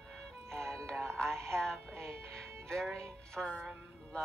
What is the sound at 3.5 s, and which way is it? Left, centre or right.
Music, centre.